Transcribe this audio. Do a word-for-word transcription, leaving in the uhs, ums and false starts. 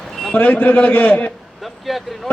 ನಮ್ಮ ರೈತರುಗಳಿಗೆ ಧಮಕಿ ಹಾಕ್ರಿ.